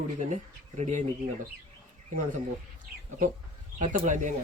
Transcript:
കൂടി തന്നെ റെഡിയായി നിൽക്കും കേട്ടോ. എങ്ങനെയാണ് സംഭവം. അപ്പോൾ അടുത്ത പ്ലാന്റ് ഞാൻ.